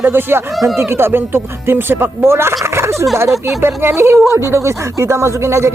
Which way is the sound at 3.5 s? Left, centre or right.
Right.